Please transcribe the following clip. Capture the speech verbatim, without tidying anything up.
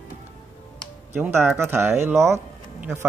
Chúng ta có thể load cái.